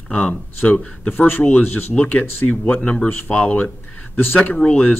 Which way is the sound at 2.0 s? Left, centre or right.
Centre.